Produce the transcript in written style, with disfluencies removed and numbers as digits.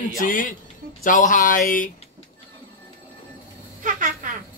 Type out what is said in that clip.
主就係。哈哈哈。